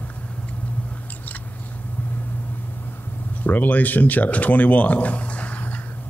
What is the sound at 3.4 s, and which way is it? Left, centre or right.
Speech, left.